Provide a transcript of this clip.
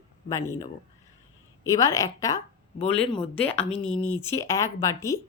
বানিয়ে নেব। এবার একটা বোলের মধ্যে আমি নিয়ে নিয়েছি এক বাটি।